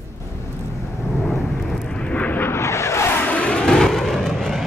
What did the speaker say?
(no speech)